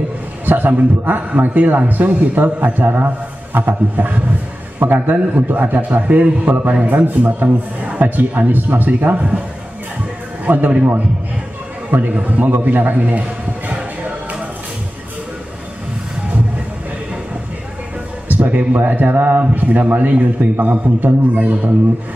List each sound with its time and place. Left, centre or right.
0.5 s a man's voice: right
10.4 s a man's voice: right
11.9 s a man's voice: right
18.3 s a man's voice: right